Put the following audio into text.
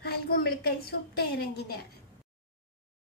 ಹಾಲ್ಗುಂಬಳಕಾಯಿ soup ತಯಾರಾಗಿದೆ.